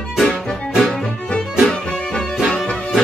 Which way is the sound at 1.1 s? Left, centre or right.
Left.